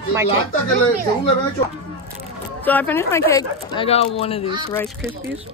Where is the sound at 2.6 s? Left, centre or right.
Centre.